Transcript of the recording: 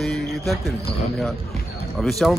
í deildinni. Þannig að við sjáum.